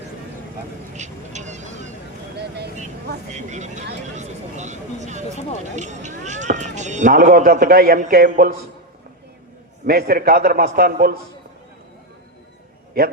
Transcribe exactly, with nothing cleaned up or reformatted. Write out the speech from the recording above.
నాలుగవ జతగా MKM bulls, మేస్త్రి కాదర్ మస్తాన్ బుల్స్.